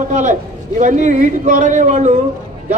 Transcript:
ఇవన్నీ వీటి ద్వారానే వాళ్ళు.